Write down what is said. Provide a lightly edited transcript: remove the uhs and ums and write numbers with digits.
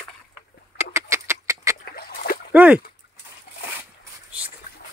Hei.